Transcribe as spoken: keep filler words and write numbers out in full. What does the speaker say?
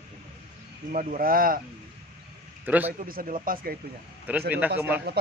Di Madura. Terus Coba itu bisa dilepas ke itunya? Bisa Terus pindah ke dilepas nggak? Lepas.